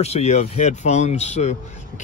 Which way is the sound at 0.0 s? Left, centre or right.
Left.